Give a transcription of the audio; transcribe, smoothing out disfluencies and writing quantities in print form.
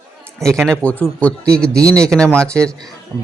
এখানে প্রচুর প্রত্যেক দিন এখানে মাছের।